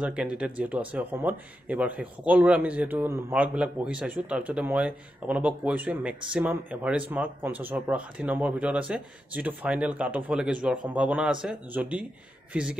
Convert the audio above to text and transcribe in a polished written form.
Candidate যিহেতু আছে অসমত এইবাৰ, সেই সকলোৰে আমি যিহেতু মাৰ্কবিলাক পঢ়ি চাইছোঁ। তাৰপিছতে মই আপোনালোকক কৈছোঁৱে, maximum average mark 50ৰ পৰা 60 নম্বৰৰ ভিতৰত আছে, যিটো ফাইনেল কাট অফলৈকে যোৱাৰ সম্ভাৱনা আছে যদি ফিজিকেল।